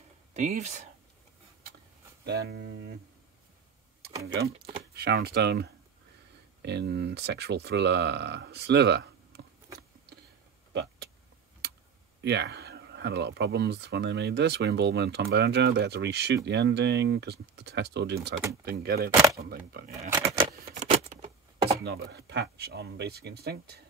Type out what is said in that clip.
Thieves. Then, here we go. Sharon Stone in sexual thriller Sliver. But, yeah, had a lot of problems when they made this. William Baldwin and Tom Berenger, they had to reshoot the ending because the test audience, I think, didn't get it or something. But yeah, it's not a patch on Basic Instinct.